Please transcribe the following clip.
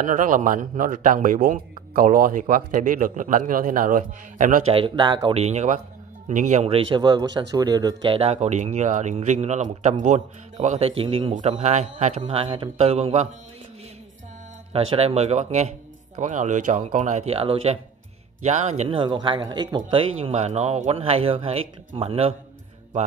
Nó rất là mạnh, nó được trang bị 4 cầu loa thì các bác có thể biết được lực đánh của nó thế nào rồi. Em nó chạy được đa cầu điện nha các bác. Những dòng receiver của Sansui đều được chạy đa cầu điện, như là điện riêng nó là 100V, các bác có thể chuyển điện 120, 220, 240 vân vân. Rồi sau đây mời các bác nghe. Các bác nào lựa chọn con này thì alo cho em. Giá nó nhỉnh hơn con 2000X một tí nhưng mà nó quánh hay hơn 2X, mạnh hơn. Và